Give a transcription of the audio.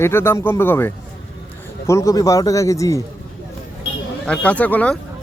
এটার দাম কমবে কবে? ফুলকপি 12 টাকা কেজি। আর কাঁচা কলা?